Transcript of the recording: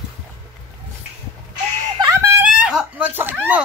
Tama na! Ah, masakit mo!